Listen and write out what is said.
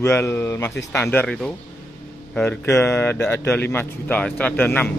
Jual masih standar itu. Harga tidak ada 5 juta, Strada 6.